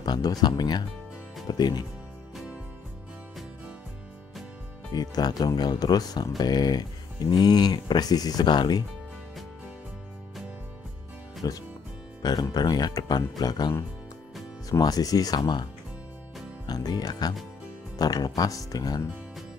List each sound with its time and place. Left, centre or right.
0.0 s speech: left
4.9 s speech: left
11.4 s speech: left
12.2 s speech: left
14.7 s speech: left
16.6 s speech: left